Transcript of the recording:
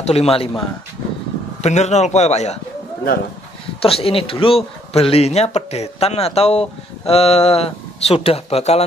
155. Bener nol poel, Pak, ya? Benar. Terus ini dulu belinya pedetan atau sudah bakalan?